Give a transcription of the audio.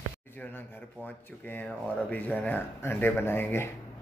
जो है ना घर पहुंच चुके हैं और अभी जो है ना अंडे बनाएंगे।